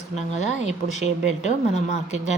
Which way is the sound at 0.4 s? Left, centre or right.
Left.